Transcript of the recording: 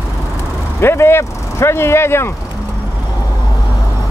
Бип-бип, что не едем?